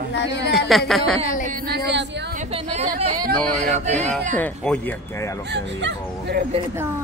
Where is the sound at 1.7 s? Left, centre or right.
Right.